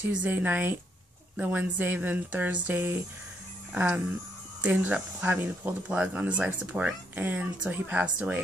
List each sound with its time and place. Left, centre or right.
0.1 s speech: right